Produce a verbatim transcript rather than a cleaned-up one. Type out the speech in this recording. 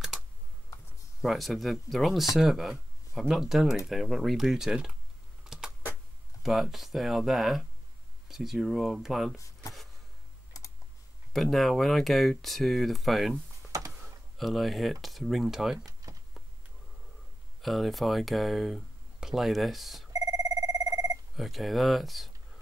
Right, so they're, they're on the server. I've not done anything, I've not rebooted, but they are there. C T raw and plan. But now when I go to the phone and I hit the ring type, and if I go play this, okay, that.